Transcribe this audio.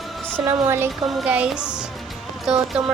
আসসালামু আলাইকুম গাইস। তো তোমরা।